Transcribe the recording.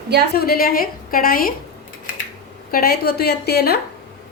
Gas ठेवलेले आहे कढाईत वतूया तेल.